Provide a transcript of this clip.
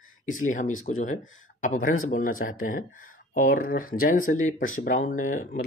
इसलिए हम इसको जो है अपभ्रंश बोलना चाहते हैं। और जैन शैली पर्सी ब्राउन ने।